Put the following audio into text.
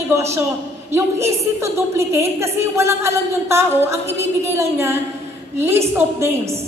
Negosyo. Yung easy to duplicate kasi walang alam yung tao, ang ibibigay lang niya, list of names.